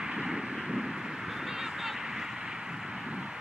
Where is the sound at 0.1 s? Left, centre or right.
Centre.